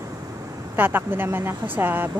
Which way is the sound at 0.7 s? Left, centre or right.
Right.